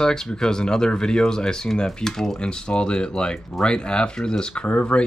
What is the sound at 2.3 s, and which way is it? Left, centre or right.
Speech, left.